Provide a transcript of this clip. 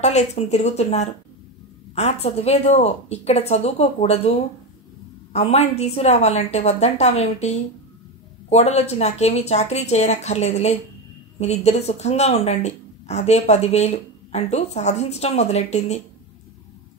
వేసుకుని తిరుగుతున్నారు. ఆ చదువేదో ఇక్కడ చదువుకోకూడదు. అమ్మాయిని తీసుకురావాలంటే వద్దంటావేమిటి? కోడలొచ్చి నాకేమీ చాకరీ చేయనక్కర్లేదులే, మీరిద్దరూ సుఖంగా ఉండండి, అదే 10,000 అంటూ సాధించడం మొదలెట్టింది.